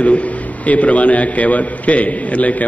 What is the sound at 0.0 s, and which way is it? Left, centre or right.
A man's voice, left.